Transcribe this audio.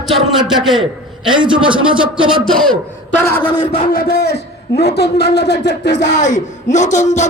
চরমোনাইর ডাকে এই যুব সমাজ ঐক্যবদ্ধ। তারা আগামীর বাংলাদেশ, নতুন বাংলাদেশ দেখতে চায়, নতুন।